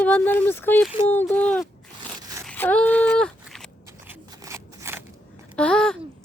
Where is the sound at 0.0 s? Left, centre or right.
Centre.